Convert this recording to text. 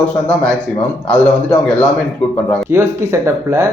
தான் மேக்ஸிமம். அதில் வந்துட்டு அவங்க எல்லாமே இன்க்ளூட் பண்ணுறாங்க. கியோஸ்கி செட்டப்பில்.